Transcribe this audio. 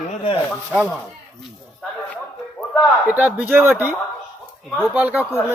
বিশাল মাল। এটা বিজয়বাটি গোপাল কাকু।